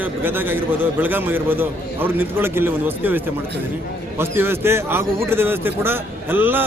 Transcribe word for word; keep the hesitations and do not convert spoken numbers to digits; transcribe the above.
ಗದಗ ಆಗಿರ್ಬೋದು, ಬೆಳಗಾಂ ಆಗಿರ್ಬೋದು, ಅವ್ರು ನಿಂತ್ಕೊಳ್ಳೋಕೆ ಇಲ್ಲಿ ಒಂದು ವಸತಿ ವ್ಯವಸ್ಥೆ ಮಾಡ್ತಾ ಇದ್ದೀನಿ. ವಸತಿ ವ್ಯವಸ್ಥೆ ಹಾಗೂ ಊಟದ ವ್ಯವಸ್ಥೆ ಕೂಡ ಎಲ್ಲ.